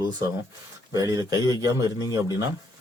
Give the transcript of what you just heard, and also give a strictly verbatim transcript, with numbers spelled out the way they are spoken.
Loose ஆகும். வேலியில் கை வைக்காமல் இருந்தீங்க அப்படின்னா.